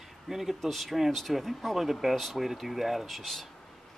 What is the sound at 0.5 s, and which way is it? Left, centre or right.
Speech, centre.